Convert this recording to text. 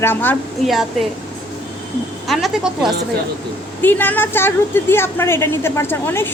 গ্রাম। আর ইয়াতে আনাতে কত আছে ভাইয়া? 3 আনা 4 রুটি দিয়ে আপনারা এটা নিতে পারছেন। অনেক।